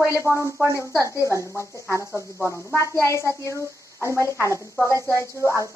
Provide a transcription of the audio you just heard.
पहिले बनाउनु पर्ने हुन्छ। अनि त्यही भनेर मैले चाहिँ खाना सब्जी बनाउनु माथि आएँ साथीहरू। अनि मैले खाना पनि पकाइसकेको छु। आलु।